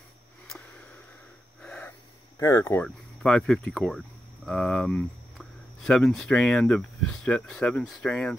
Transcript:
Paracord, 550 cord. Seven strand,